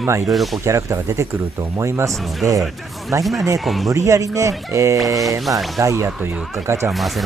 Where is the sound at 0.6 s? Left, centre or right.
Right.